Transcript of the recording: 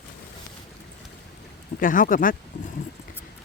ก็เฮาก็มา